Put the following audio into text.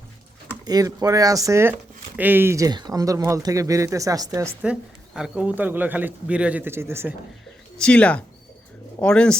এরপরে আছে এই যে অন্দরমহল থেকে বেরোইতেছে আস্তে আস্তে, আর কবুতরগুলো খালি বেরিয়ে যেতে চাইতেছে। চিলা অরেঞ্জ।